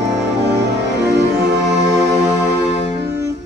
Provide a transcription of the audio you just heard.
(no speech)